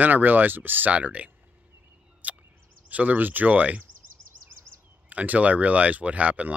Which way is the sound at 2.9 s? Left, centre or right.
Right.